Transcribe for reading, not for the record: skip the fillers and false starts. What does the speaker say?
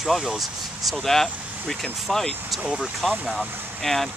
Struggles so that we can fight to overcome them and